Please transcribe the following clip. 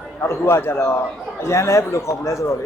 နောက်တစ်ခုကကျတော့အရန်လဲဘယ်လိုခေါ်မလဲဆိုတော့လေ။